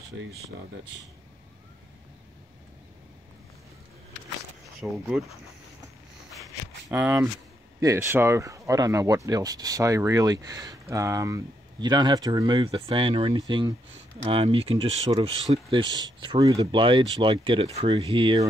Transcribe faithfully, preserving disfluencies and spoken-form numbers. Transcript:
See, so that's it's all good. Um, yeah, so I don't know what else to say really. Um, you don't have to remove the fan or anything. Um, you can just sort of slip this through the blades, like get it through here.